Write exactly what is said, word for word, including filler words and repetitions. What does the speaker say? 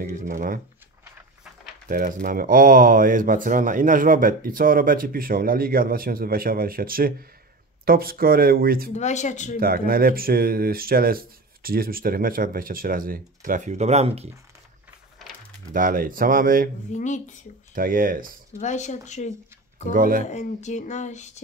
Griezmanna. Teraz mamy, o, jest Barcelona i nasz Robert. I co o Robercie piszą? La Liga dwa tysiące dwadzieścia dwa dwadzieścia trzy. Top scorer with dwadzieścia trzy. Tak, bramki. Najlepszy strzelec w trzydziestu czterech meczach, dwadzieścia trzy razy trafił do bramki. Dalej, co mamy? Vinicius. Tak jest. dwadzieścia trzy gole, Gole. And dziewiętnaście.